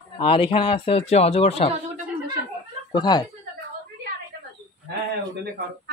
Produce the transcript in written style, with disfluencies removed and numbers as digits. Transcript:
আর এখানে আছে হচ্ছে অজগর সাপ। কোথায়?